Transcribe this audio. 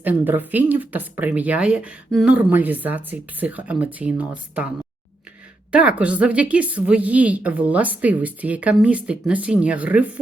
Ендорфінів та сприяє нормалізації психоемоційного стану. Також завдяки своїй властивості, яка містить насіння грифу,